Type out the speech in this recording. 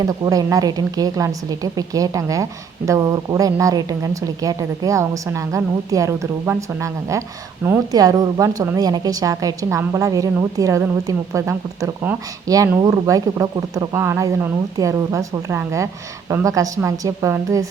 இந்த கூடை என்ன ரேட்டுன்னு கேட்கலான்னு சொல்லிட்டு போய் கேட்டேங்க. இந்த ஒரு கூடை என்ன ரேட்டுங்கன்னு சொல்லி கேட்டதுக்கு அவங்க சொன்னாங்க 160 ரூபான்னு சொன்னாங்கங்க. 160 ரூபான்னு சொல்லும்போது எனக்கே ஷாக் ஆகிடுச்சு. நம்மளாம் வெறும் 120 130 தான் கொடுத்துருக்கோம், ஏன் 100 ரூபாய்க்கு கூட கொடுத்துருக்கோம், ஆனால் இது 160 ரூபா சொல்கிறாங்க. ரொம்ப கஷ்டமாக இருந்துச்சு. இப்போ வந்து.